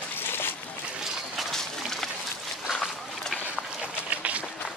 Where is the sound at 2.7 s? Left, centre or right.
Centre.